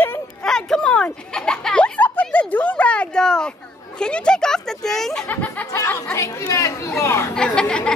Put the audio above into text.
Hey, come on. What's up with the do-rag, though? Can you take off the thing? Tell them, take you as you are.